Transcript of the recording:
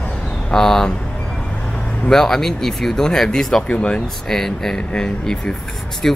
Well, I mean, if you don't have these documents and if you still